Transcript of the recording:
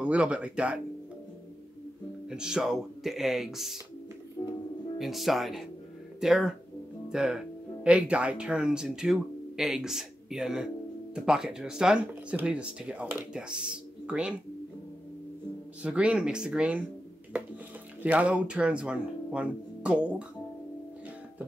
A little bit like that. And show the eggs inside. There, the egg dye turns into eggs in the bucket. When it's done, simply just take it out like this. Green. So the green makes the green. The yellow turns one gold. The